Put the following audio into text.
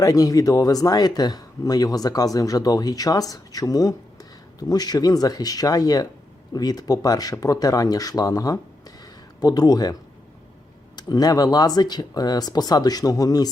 Попередніх відео ви знаєте, ми його заказуємо вже довгий час. Чому? Тому що він захищає від, по-перше, протирання шланга. По-друге, не вилазить з посадочного місця.